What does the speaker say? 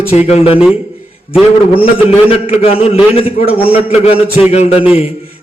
చేయగలడని, దేవుడు ఉన్నది లేనట్లుగాను లేనిది కూడా ఉన్నట్లుగాను చేయగలడని.